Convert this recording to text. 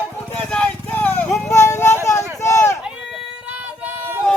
कुठे जायचं? मुंबईला जायचं.